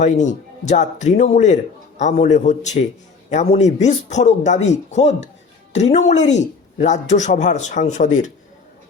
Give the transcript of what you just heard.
হয়নি, যা তৃণমূলের আমলে হচ্ছে। এমনই বিস্ফোরক দাবি খোদ তৃণমূলেরই রাজ্যসভার সাংসদের।